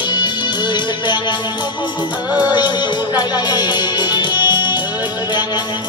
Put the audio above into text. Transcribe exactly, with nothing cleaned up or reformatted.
ឃើញពាំងមុំអើយទូដី ឃើញពាំង។